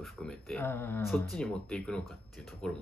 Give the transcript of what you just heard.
含めて、そっちに持っていくのかっていうところも。